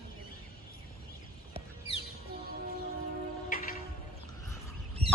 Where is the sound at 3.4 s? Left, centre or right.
Left.